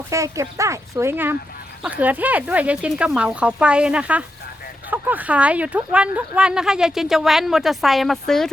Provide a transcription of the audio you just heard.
เค เก็บได้สวยงามมะเขือเทศด้วยยายจินก็เหมาเขาไปนะคะ เขาก็ขายอยู่ทุกวันทุกวันนะคะยายจินจะแว้นมอเตอร์ไซค์มาซื้อ